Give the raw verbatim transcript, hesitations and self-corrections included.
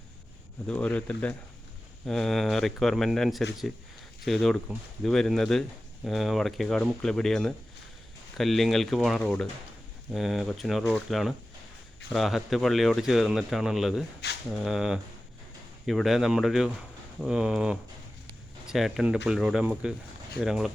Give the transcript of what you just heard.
അത് ഓരോരുത്തരുടെ റിക്വയർമെന്റ് അനുസരിച്ച് ചെയ്തു കൊടുക്കും. ഇത് വരുന്നത് വടക്കേക്കാട് മുക്കിലപീടികന്ന് കല്ലിങ്ങൽക്ക് പോണ റോഡ്, കൊച്ചനൂർ റോഡിലാണ്. റാഹത്ത് പള്ളിയോട് ചേർന്നിട്ടാണുള്ളത്. ഇവിടെ നമ്മുടെ ഒരു ചേട്ടനുണ്ട്, പുള്ളിയോട് നമുക്ക് വിവരങ്ങളൊക്കെ.